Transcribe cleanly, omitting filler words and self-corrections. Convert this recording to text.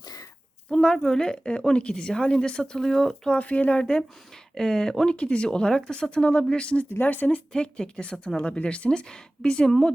Bunlar böyle 12 dizi halinde satılıyor tuhafiyelerde. 12 dizi olarak da satın alabilirsiniz. Dilerseniz tek tek de satın alabilirsiniz. Bizim